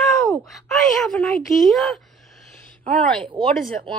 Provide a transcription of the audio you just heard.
No, I have an idea. All right, what is it,